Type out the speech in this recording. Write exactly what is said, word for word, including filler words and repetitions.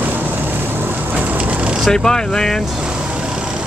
Say bye, Lance.